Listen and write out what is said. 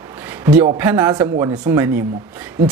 Deɛ ɔpɛ n'asɛm wɔ ne somani mu.